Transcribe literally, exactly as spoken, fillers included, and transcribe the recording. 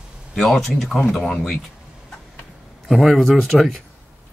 They all seem to come the one week. And why was there a strike?